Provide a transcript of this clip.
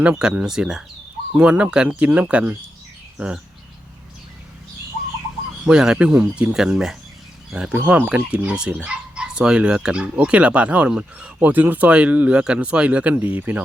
นำกันจั่งซี้นะ ม่วนนำกัน กินนำกัน บ่อยากให้ไปหุ้มกินกันแหม ไปฮอมกันกินจั่งซี้นะ ซ่อยเหลือกัน โอเคล่ะ บ้านเฮาน่ะมัน เว้าถึงซ่อยเหลือกัน ซ่อยเหลือกันดีพี่น้อง